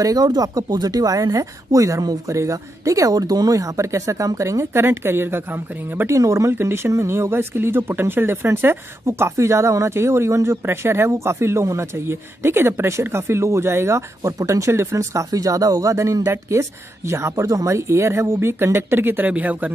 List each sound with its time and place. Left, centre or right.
0.0 s speech: right
6.0 s speech: right